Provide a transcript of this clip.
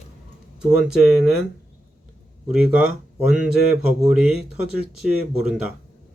두 번째는 우리가 언제 버블이 터질지 모른다.